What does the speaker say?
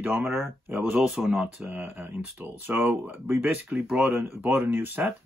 Speedometer was also not installed. So we basically bought a new set.